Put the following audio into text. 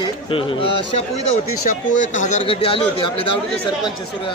Shampoo इथं होती, shampoo 1000 गड्डी आली होती. आपले दावडीचे सरपंच.